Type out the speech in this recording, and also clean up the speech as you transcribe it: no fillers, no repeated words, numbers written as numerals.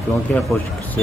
चूँकि खुश्क।